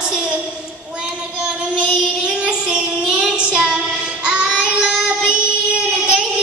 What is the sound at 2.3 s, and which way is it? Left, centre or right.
Child singing, centre.